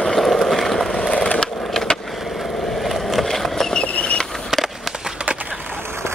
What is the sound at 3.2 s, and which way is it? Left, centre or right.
Vehicle, centre.